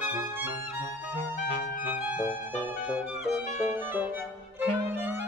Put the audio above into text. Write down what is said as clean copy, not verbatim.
(no speech)